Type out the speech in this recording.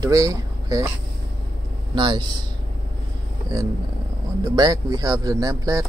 Okay, nice. And on the back we have the nameplate.